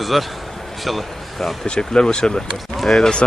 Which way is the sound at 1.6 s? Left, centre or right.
Left.